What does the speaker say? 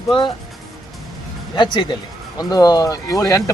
ಹೆಚ್ಚೈತೆ ಅಲ್ಲಿ ಒಂದು 7-8.